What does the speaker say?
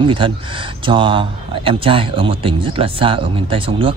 Vì thân cho em trai ở một tỉnh rất là xa ở miền Tây sông nước.